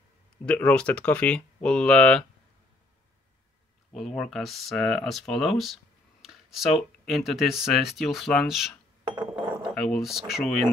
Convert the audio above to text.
The roasted coffee will work as follows. So into this steel flange I will screw in.